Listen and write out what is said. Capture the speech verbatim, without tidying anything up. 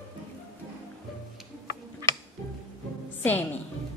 Seme.